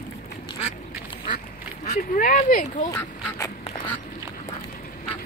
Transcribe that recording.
You should grab it, Colt.